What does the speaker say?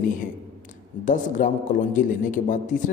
है। 10 ग्राम कलौंजी लेने के बाद तीसरे।